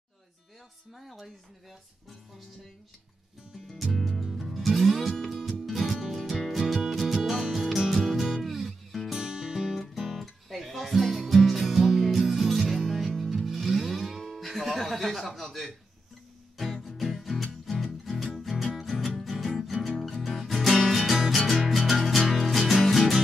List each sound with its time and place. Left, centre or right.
0.9 s speech: centre
3.6 s music: centre
9.1 s music: centre
9.8 s music: centre